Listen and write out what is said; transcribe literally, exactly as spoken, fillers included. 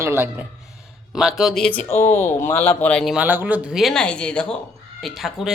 লাগবে। মাকেও দিয়েছি। ও মালা পরাইনি, মালাগুলো ধুয়ে না, এই যে দেখো এই ঠাকুরের।